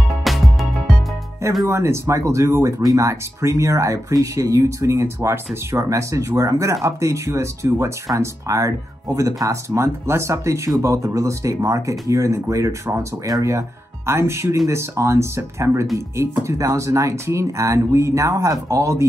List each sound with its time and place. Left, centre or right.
0.2 s music: centre
1.7 s speech: right